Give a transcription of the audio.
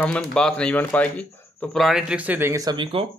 हम बात नहीं बन पाएगी, तो पुरानी ट्रिक से देंगे सभी को।